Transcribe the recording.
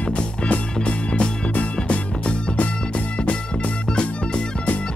(no speech)